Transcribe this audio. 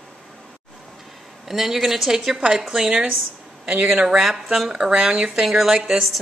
And then you're going to take your pipe cleaners and you're going to wrap them around your finger like this to